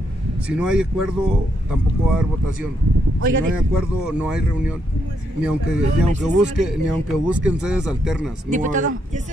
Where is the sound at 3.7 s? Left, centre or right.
Centre.